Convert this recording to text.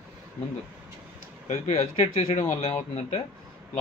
ముందు కదిపి అజిటేట్ చేసేయడం వల్ల ఏమవుతుందంటే.